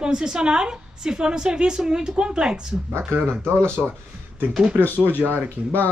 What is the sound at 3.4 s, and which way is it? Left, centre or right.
Speech, right.